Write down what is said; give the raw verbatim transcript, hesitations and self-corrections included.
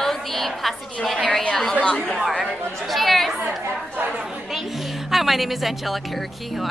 The Pasadena area a lot more. Cheers! Thank you. Hi, my name is Angelica Urquijo.